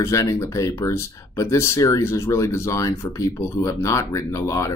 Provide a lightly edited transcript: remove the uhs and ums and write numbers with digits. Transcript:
Presenting the papers, but this series is really designed for people who have not written a lot.